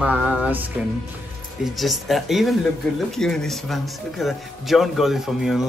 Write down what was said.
Mask, and it just even look good. Look you in this mask. Look at that. John got it for me.